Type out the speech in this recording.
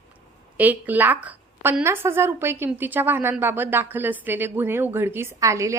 1,50,000 रुपये किमतीच्या वाहनांबाबत दाखल असलेले गुन्हे उघडकीस आलेले.